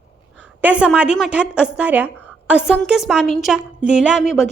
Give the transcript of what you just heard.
त्या समाधी मठात असणाऱ्या असंख्य स्वामींच्या लीला आम्ही बघितल्या.